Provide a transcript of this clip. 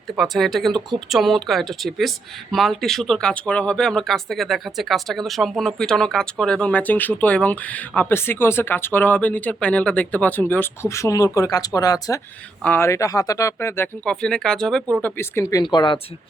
দেখতে পাচ্ছেন এটা কিন্তু খুব চমৎকার একটা three piece, multi সুতোর কাজ করা হবে। আমরা কাছ থেকে দেখাচ্ছি, কাজটা কিন্তু সম্পূর্ণ পিটানো কাজ করে এবং ম্যাচিং সুতো এবং আপনার সিকোয়েন্সের কাজ করা হবে। নিচের প্যানেলটা দেখতে পাচ্ছেন ভিউয়ার্স, খুব সুন্দর করে কাজ করা আছে। আর এটা হাতাটা আপনারা দেখেন কফলিনের কাজ হবে, পুরোটা স্ক্রিন প্রিন্ট করা আছে।